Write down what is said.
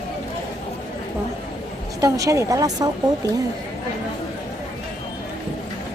Ủa, chị tao mà sẽ để ta là sáu cố tiền.